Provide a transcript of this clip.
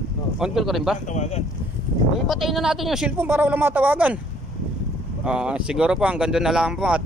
On call ka rin ba? Tawagan. Ay, patayin na natin yung cellphone para walang matawagan. Siguro po hanggang doon na lang po at.